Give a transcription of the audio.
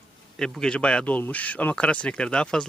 Bu gece bayağı dolmuş ama kara sinekler daha fazla.